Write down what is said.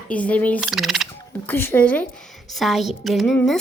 İzlemelisiniz. Bu kuşları sahiplerinin nasıl